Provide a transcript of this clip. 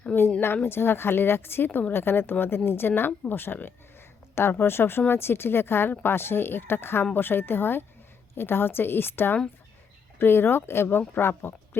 আমি নামের জায়গা খালি রাখছি, তোমরা এখানে তোমাদের নিজের নাম বসাবে। তারপর সবসময় চিঠি লেখার পাশে একটা খাম বসাইতে হয়। এটা হচ্ছে স্টাম্প, প্রেরক এবং প্রাপক।